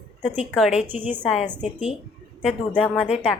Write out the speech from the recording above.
तर ती कडेची जी साय असते ती त्या दुधामध्ये टाक.